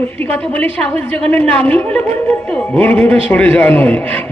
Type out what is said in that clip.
সত্যি কথা বলে সাহস জোগানোর নামই হলো বন্ধুত্ব। ভুল ভেবে সরে যাওয়া নয়।